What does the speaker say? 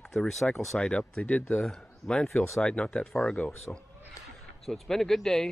The recycle side up. They did the landfill side not that far ago. So it's been a good day.